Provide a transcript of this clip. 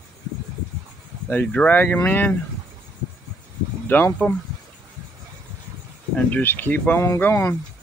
They drag them in, dump them, and just keep on going.